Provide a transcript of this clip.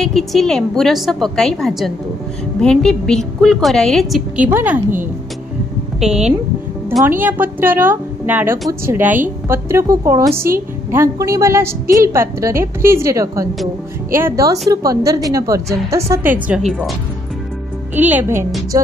କିଛି ଲେମ୍ବୁ ରସ ପକାଇ ଭାଜନ୍ତୁ। ଭେଣ୍ଡି ବିଲକୁଲ କରାଇରେ ଚିପକିବ ନାହିଁ। 10। ଧଣିଆ ପତ୍ରର ନାଡ଼କୁ ଛିଡ଼ାଇ ପତ୍ରକୁ କୌଣସି ଢାଙ୍କୁଣୀବାଲା ଷ୍ଟିଲ୍ ପାତ୍ରରେ ଫ୍ରିଜରେ ରଖନ୍ତୁ। ଏହା 10ରୁ 15 ଦିନ ପର୍ଯ୍ୟନ୍ତ ସତେଜ ରହିବ। 11।